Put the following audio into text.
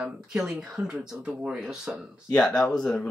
killing hundreds of the warrior sons. Yeah, that was a